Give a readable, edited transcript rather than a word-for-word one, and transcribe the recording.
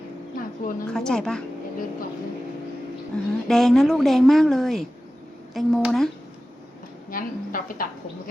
น่ากลัวนะ เข้าใจปะ อย่าเดินกลับเลย อ่าฮะแดงนะลูกแดงมากเลย แตงโมนะ งั้นเราไปตัดผมกัน